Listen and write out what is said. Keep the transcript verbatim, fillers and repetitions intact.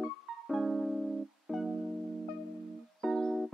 (no speech)